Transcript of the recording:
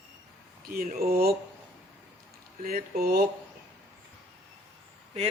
Green Oak Red Oak.